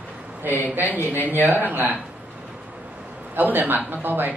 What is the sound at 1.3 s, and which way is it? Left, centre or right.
Speech, right.